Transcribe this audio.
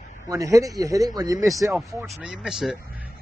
When you hit it, you hit it. When you miss it, unfortunately, you miss it.